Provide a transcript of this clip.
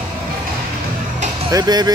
Hey, baby.